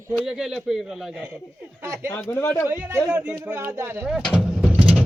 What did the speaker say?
కొయ్యకే లేకపోయిండ్రు అలా. గుండె. తీసుకురాదాలే.